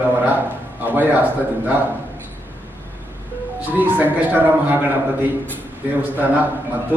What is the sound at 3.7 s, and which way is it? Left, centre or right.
A man's voice, right.